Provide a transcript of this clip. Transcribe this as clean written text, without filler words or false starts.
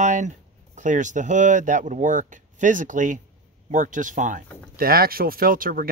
Clears the hood. That would work physically, work just fine. The actual filter we're